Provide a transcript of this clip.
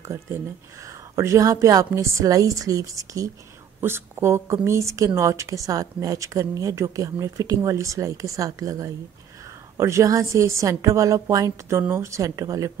कर देना है। और यहाँ पे आपने सिलाई स्लीव्स की उसको कमीज़ के नॉच के साथ मैच करनी है जो कि हमने फिटिंग वाली सिलाई के साथ लगाई है। और यहाँ से सेंटर वाला पॉइंट दोनों सेंटर वाले।